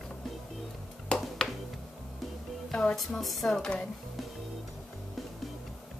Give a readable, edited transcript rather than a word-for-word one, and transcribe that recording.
Oh, it smells so good.